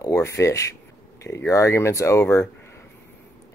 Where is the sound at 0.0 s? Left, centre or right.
Left.